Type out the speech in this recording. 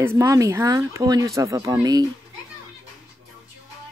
Is mommy, huh? Pulling yourself up on me?